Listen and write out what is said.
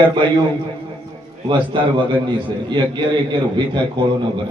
બાયું વસ્તાર વગરની છે. એ 11 11 ઊભી થાય, ખોળો ન ભરાય.